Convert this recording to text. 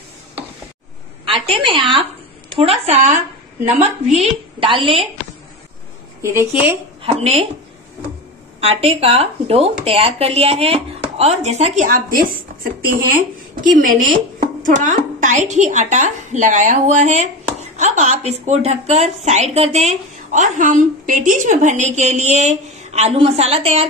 आटे में आप थोड़ा सा नमक भी डाल लें। ये देखिए, हमने आटे का डो तैयार कर लिया है और जैसा कि आप देख सकते हैं कि मैंने थोड़ा टाइट ही आटा लगाया हुआ है। अब आप इसको ढककर साइड कर दें और हम पेटीज में भरने के लिए आलू मसाला तैयार।